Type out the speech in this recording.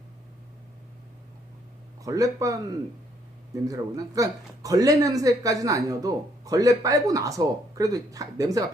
걸레빤 냄새라고 했나? 그러니까 걸레 냄새까지는 아니어도 걸레 빨고 나서 그래도 냄새가.